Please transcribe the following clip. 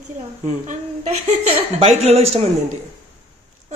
అంటే బైక్లలో ఇష్టమైంది ఏంటి?